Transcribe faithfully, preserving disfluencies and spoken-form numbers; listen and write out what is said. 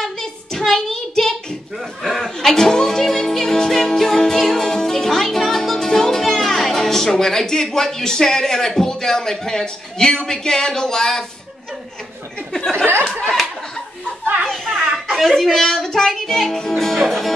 This tiny dick. I told you if you trimmed your pubes, it might not look so bad. So when I did what you said and I pulled down my pants, you began to laugh. Because you have a tiny dick.